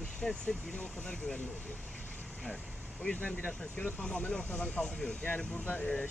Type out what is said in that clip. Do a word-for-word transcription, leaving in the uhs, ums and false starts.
Genişlerse bira o kadar güvenli oluyor. Evet. O yüzden dilatasyonu tamamen ortadan kaldırıyoruz. Yani burada e,